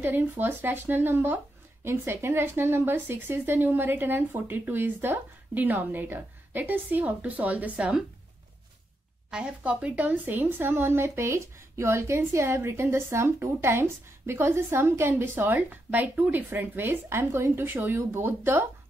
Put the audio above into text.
In first rational number, in second rational number 6 is the numerator and 42 is the denominator. Let us see how to solve the sum. I have copied down same sum on my page. You all can see I have written the sum two times because the sum can be solved by two different ways. I am going to show you both the